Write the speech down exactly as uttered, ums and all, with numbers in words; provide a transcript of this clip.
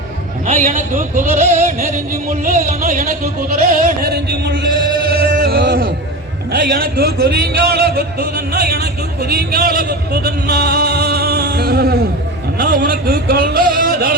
அண்ணா எனக்கு குதிரை நெறிஞ்சு முள்ளு, அண்ணா எனக்கு குதிரை நெறிஞ்சு முள்ளு, அண்ணா எனக்கு குதிங்கால குத்துதண்ணா, எனக்கு குதிங்கால குத்துதண்ணா, அண்ணா உனக்கு கல்ல.